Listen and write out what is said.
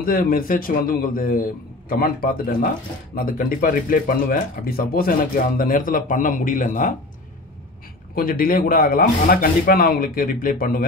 Message வந்து உங்களது comment பார்த்துட்டேன்னா நான் அது கண்டிப்பாக ரிப்ளை பண்ணுவேன். அப்படி சப்போஸ் எனக்கு அந்த நேரத்தில் பண்ண முடியலன்னா கொஞ்சம் டிலே கூட ஆகலாம். ஆனால் கண்டிப்பாக நான் உங்களுக்கு ரிப்ளை பண்ணுவேன்.